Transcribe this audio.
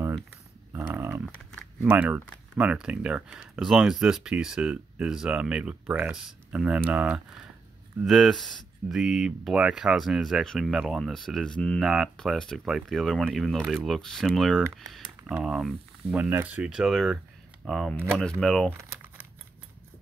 Minor thing there. As long as this piece is made with brass. And then the black housing is actually metal on this. It is not plastic like the other one, even though they look similar when next to each other. One is metal.